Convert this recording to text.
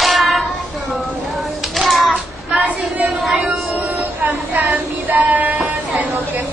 맛있는 우유 감사합니다. 잘 먹겠습니다.